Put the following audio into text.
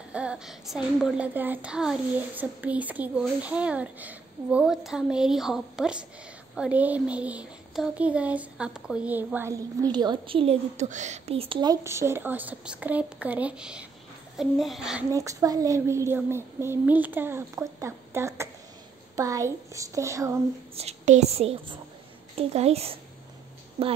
Sign board लगाया था और ये सब पीस की गोल्ड है और वो था मेरी हॉपर्स और ये मेरी। तो कि गाइस आपको ये वाली वीडियो अच्छी लगी तो please like, share और सब्सक्राइब करें। नेक्स्ट वाले वीडियो में मैं मिलता आपको, तब तक bye, stay home, stay safe. Okay guys, bye.